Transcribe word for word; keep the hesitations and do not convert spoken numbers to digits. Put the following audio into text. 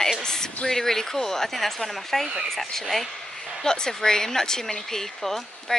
It was really, really cool. I think that's one of my favourites actually. Lots of room, not too many people. Very